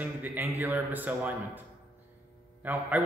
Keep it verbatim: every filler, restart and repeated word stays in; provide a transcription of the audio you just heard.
The angular misalignment. Now, I